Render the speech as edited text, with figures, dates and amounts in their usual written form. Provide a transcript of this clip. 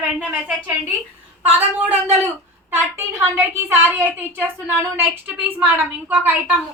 వెంటనే మెసేజ్ చేయండి. 1300, 1300కి శారీ అయితే ఇచ్చేస్తున్నాను. Next piece madam, ఇంకొక ఐటమ్.